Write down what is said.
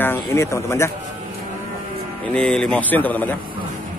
Yang ini teman-teman ya. Ini limosin teman-teman ya.